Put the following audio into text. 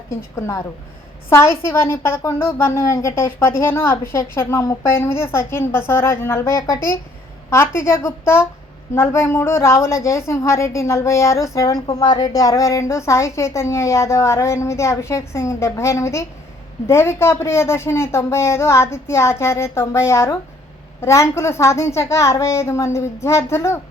దక్కించుకున్నారు. సాయి శివాని 11, బన్ను వెంకటేష్ 15, అభిషేక్ శర్మ 38, సచిన్ బసవరాజ్ 41, ఆర్తిజ గుప్తా 43, రావుల జయసింహారెడ్డి 46, శ్రవణ్ కుమార్ రెడ్డి 62, సాయి చైతన్య యాదవ్ 68, అభిషేక్ సింగ్ 78, దేవికా ప్రియదర్శిని 95, ఆదిత్య ఆచార్య 96 ర్యాంకులు సాధించగా 65 మంది విద్యార్థులు.